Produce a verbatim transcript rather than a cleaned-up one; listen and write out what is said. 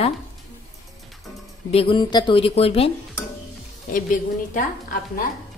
বেগুনিটা তৈরি করবেন। এই বেগুনিটা আপনার।